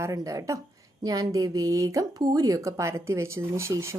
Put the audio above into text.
കേട്ടോ. ഞാൻ ദേ വേഗം പൂരിയൊക്കെ പരത്തി വെച്ചതിന് ശേഷം.